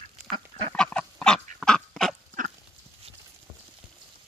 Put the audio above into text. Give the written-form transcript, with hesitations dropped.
(no speech)